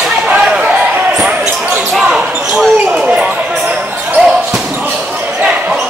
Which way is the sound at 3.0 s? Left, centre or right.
Centre.